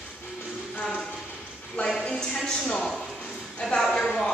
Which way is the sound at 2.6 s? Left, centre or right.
Centre.